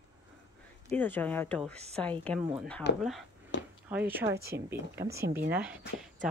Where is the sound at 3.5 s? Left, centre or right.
Left.